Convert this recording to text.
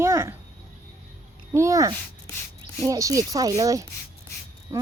เนี่ย ฉีดใส่เลย